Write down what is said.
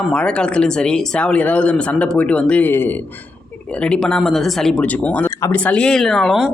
மழை காலத்துலையும் சரி, சேவல் ஏதாவது நம்ம சண்டை போயிட்டு வந்து ரெடி பண்ணாமல் இருந்தால் சளி பிடிச்சிக்கும். அந்த அப்படி சளியே இல்லைனாலும்.